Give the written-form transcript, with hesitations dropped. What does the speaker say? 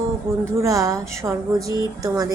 বন্ধুরা, সর্বজিৎ তোমাদের।